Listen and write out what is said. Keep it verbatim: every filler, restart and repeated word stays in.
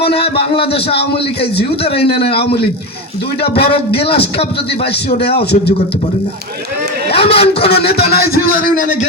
মনে হয় বাংলাদেশে আওয়ামী লীগ, এই জিউধারা ইউনিয়নের আওয়ামী লীগ দুইটা বড় গেলাস কাপ যদি বাইশে ওঠে সহ্য করতে পারে না। এমন কোন নেতা নাই জিউধারা ইউনিয়নে।